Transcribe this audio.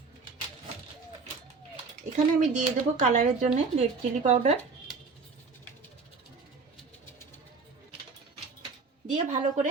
এখানে আমি দিয়ে দেবো কালারের জন্য red chilli powder. দিয়ে ভালো করে।